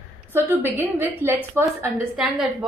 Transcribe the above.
So to begin with, let's first understand that